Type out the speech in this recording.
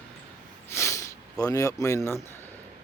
Banyo yapmayın lan.